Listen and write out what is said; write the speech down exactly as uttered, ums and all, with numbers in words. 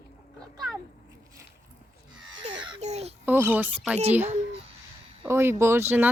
О, Господі. Ой, Боже, нас.